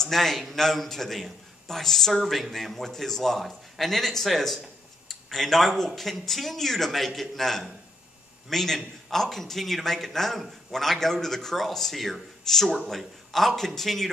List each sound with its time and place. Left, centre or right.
0.0 s a man's voice: centre